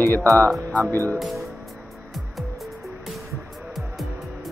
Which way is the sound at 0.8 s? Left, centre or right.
Right.